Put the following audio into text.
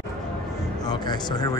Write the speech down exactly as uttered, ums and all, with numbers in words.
Okay, so here we